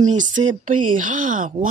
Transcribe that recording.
Mi seh, pé, ah.